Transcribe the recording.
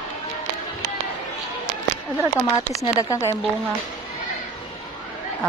Adra kamatis nga daghan kay bunga.